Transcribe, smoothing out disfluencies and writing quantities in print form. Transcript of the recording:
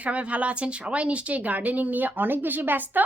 সবাই ভালো আছেন, সবাই নিশ্চয়ই গার্ডেনিং নিয়ে অনেক বেশি ব্যস্ত।